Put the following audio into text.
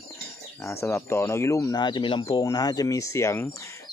นะสำหรับต่อนกอีลุ่มนะฮะจะมีลำโพงนะฮะจะมีเสียง